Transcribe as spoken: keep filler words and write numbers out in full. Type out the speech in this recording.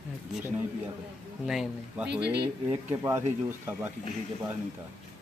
Juice नहीं पिया फिर? नहीं नहीं। बस वो ए, एक के पास ही जूस था, बाकी किसी के पास नहीं था।